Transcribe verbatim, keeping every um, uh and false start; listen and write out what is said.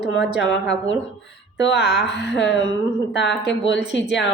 তোমার জামা কাপড়। তো তাকে বলছি যে।